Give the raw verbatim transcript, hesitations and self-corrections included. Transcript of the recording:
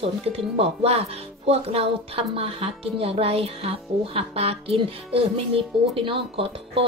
สนก็ถึงบอกว่าพวกเราทำมาหากินอย่างไรหาปูหาปลากินเออไม่มีปูพี่น้องขอโทษ